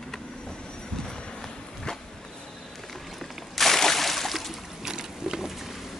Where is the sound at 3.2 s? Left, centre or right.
Centre.